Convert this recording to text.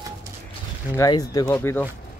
Guys देखो अभी तो।